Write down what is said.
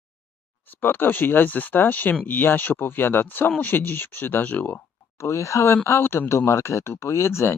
Spotkał się Jaś ze Stasiem i Jaś opowiada, co mu się dziś przydarzyło. Pojechałem autem do marketu po jedzenie.